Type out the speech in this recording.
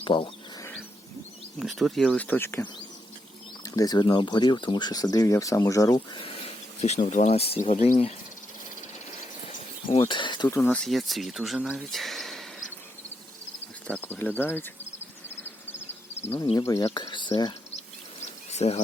Впав. Ось тут є листочки. Десь, видно, обгорів, тому що садив я в саму жару, фактично в 12 годині. От, тут у нас є цвіт уже навіть. Ось так виглядають. Ну, ніби як все.